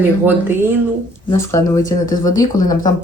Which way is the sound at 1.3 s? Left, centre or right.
Centre.